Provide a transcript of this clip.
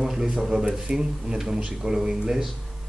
Lo hizo Robert Fink, un etnomusicólogo inglés.